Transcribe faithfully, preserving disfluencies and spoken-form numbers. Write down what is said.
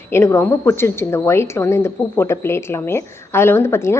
எனக்கு ரொம்ப பிடிச்சிருந்துச்சி இந்த ஒயிட்டில் வந்து இந்த பூ போட்ட பிளேட் எல்லாமே. அதில் வந்து பார்த்திங்கன்னா.